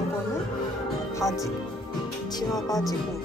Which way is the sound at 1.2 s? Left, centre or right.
Centre.